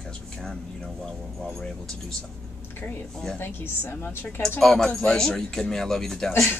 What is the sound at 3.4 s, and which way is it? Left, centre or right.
Speech, left.